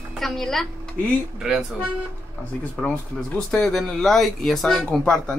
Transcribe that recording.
Camila y Renzo. Así que esperamos que les guste, denle like y ya saben, compartan.